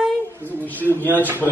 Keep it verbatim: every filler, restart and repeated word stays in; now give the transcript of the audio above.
Kızım ışığı niye açık bırakıyorsun?